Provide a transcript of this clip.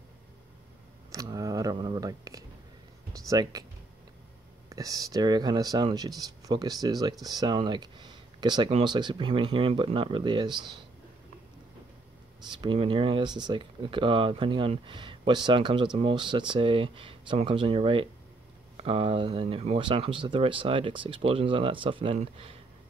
I don't remember, like, it's like a stereo kind of sound that she just focuses like the sound, like I guess like almost like superhuman hearing, but not really as superhuman hearing. I guess it's like depending on what sound comes out the most. Let's say someone comes on your right, then more sound comes to the right side, it's explosions and that stuff, and then.